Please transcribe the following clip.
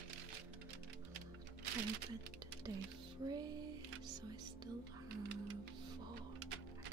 I opened day 3, so I still have 4.